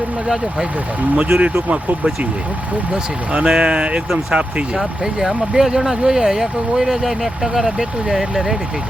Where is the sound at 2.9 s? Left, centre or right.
Centre.